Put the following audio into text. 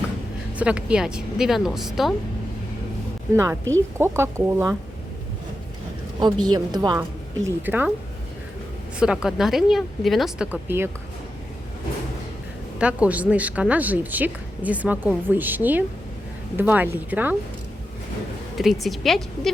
45,90. Напій Кока-Кола. Об'єм 2 літра, 41 гривня 90 копійок. Також знижка на живчик зі смаком вишні 2 літра 35.